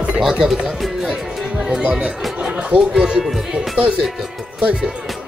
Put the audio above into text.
あ、けど逆にね、ほんまね、東京支部の特待生って特待生。